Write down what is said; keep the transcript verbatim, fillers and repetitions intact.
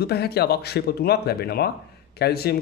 පැහැති අවක්ෂේප තුනක් ලැබෙනවා. කැල්සියම්.